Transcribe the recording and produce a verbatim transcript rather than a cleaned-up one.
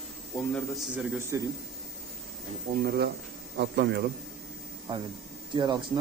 Onları da sizlere göstereyim. Yani onları da atlamayalım. Hani diğer altınlar.